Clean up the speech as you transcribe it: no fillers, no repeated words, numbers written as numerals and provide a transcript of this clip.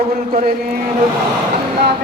কবুল করে নিন। আল্লাহ।